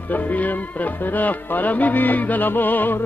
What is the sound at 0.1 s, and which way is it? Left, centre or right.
Speech, left.